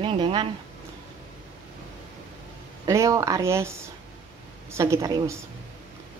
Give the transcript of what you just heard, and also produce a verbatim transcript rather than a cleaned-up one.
Dengan Leo, Aries, Sagittarius.